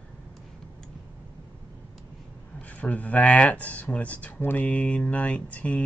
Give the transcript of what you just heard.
For that, when it's 2019.